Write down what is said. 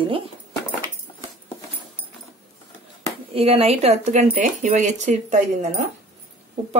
ಈಗ ನೈಟ್ 10 ಗಂಟೆ, ಇವಾಗ ಹೆಚ್ಚಿಡ್ತಾ ಇದ್ದೀನಿ ನಾನು. ಉಪ್ಪು.